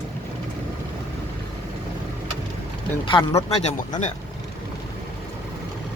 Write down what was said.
1,000รถน่าจะหมดนะเนี่ย